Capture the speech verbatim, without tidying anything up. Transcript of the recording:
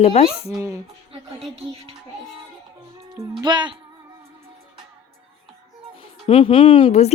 বাস। হুম। আর কটা gift prize. বাহ। হুম হুম বুঝ।